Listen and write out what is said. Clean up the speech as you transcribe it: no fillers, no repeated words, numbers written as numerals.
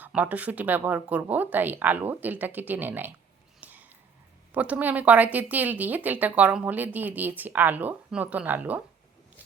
মটরশুঁটি ব্যবহার করব, তাই আলু তেলটাকে টেনে নেয়। প্রথমে আমি কড়াইতে তেল দিয়ে তেলটা গরম হলে দিয়ে দিয়েছি আলু, নতুন আলু।